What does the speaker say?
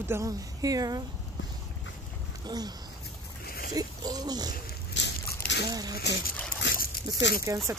Down here. See, oh, Lord, okay. Let me see if I can set.